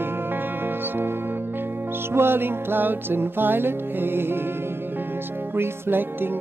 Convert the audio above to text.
Swirling clouds and violet haze, reflecting.